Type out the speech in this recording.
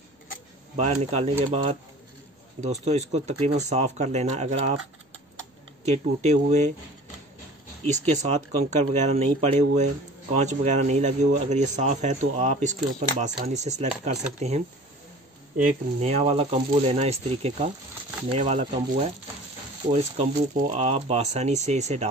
बाहर निकालने के बाद दोस्तों इसको तकरीबन साफ़ कर लेना। अगर आप के टूटे हुए इसके साथ कंकड़ वगैरह नहीं पड़े हुए, कांच वगैरह नहीं लगे हुए, अगर ये साफ़ है तो आप इसके ऊपर बआसानी से सेलेक्ट कर सकते हैं। एक नया वाला कम्बू लेना, इस तरीके का नया वाला कम्बू है और इस कम्बू को आप बआसानी से इसे डाल।